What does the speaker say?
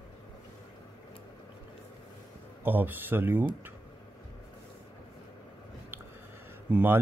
of solute.